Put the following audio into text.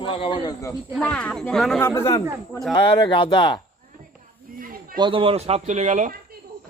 না না না, আপনি যান। আরে গাদা, কত বড় সাপ চলে গেল।